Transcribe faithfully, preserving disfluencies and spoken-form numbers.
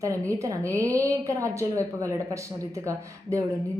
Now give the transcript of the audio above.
తన నీతిని అనేక రాజ్యాల వైపు వెల్లడిపరిచిన రీతిగా దేవుడు నిన్ను.